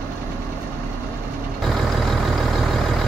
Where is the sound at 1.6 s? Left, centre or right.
Centre.